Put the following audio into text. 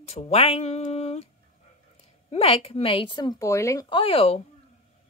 Twang! Meg made some boiling oil.